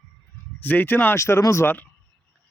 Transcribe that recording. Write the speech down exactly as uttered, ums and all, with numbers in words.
Zeytin ağaçlarımız var.